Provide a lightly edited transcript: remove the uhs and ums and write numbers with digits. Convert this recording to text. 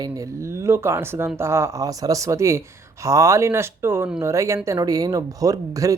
ಇನ್ನೆಲ್ಲೂ ಕಾಣಿಸದಂತಹ ಆ ಸರಸ್ವತಿ ಹಾಲಿನಷ್ಟು ನೊರೆಯಂತೆ ನೋಡಿ ಏನು ಭೋರ್ಗರಿ.